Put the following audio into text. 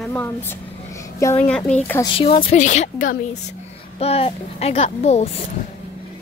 My mom's yelling at me because she wants me to get gummies, but I got both.